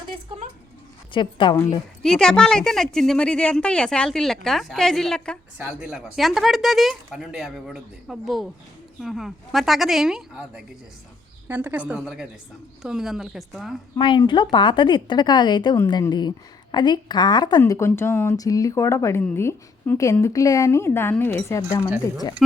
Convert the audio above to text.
తీసుకున్నావు? చెప్తా ఉండు. ఈ తెపాలైతే నచ్చింది. మరి ఇది ఎంత అయ్యా? శాలతీల లెక్క, కేజీల లెక్క? శాలతీలాగా వస్తుంది. ఎంత పడుద్ది అది? 1250 పడుద్ది. అబ్బో, ఆహా. మరి తగ్గదేమి? తగ్గించేస్తాం. ఎంతకి ఇస్తావు? 900కే తెస్తాం. 900కి ఇస్తావా? మా ఇంట్లో పాతది ఇత్తడి కాగైతే ఉందండి. అది కారుతుంది, కొంచెం చిల్లి కూడా పడింది. ఇంకెందుకులే అని దాన్ని వేసేద్దామని తెచ్చా.